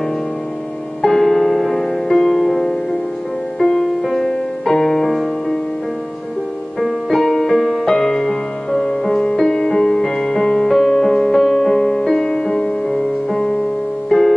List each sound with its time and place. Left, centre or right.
1.0 s music: centre
6.8 s music: centre